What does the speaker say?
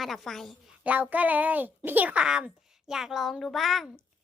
ดับไฟ เราก็เลยมีความอยากลองดูบ้าง